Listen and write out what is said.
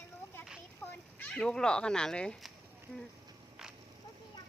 ลูกอยากติดคน ลูกหล่อขนาดเลย